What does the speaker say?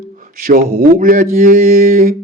що гублять її.